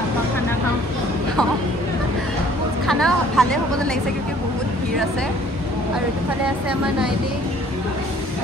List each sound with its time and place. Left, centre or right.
2.9 s speech: centre